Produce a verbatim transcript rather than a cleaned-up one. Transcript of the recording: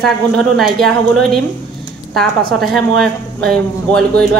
গোন্ধটো নাইকিয়া হ'বলৈ দিম। তাৰ পাছতহে মই বইল কৰি লোৱা।